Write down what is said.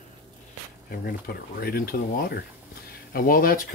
And we're going to put it right into the water. And while that's